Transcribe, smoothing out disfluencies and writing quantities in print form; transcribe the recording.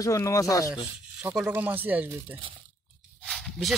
অন্য মাছ আসবে, সকল রকম মাছই আসবে এতে। বিশেষ।